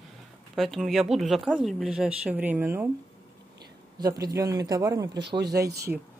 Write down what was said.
Поэтому я буду заказывать в ближайшее время, но за определенными товарами пришлось зайти.